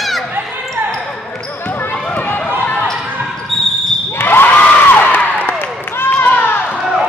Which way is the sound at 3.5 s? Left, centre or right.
Centre.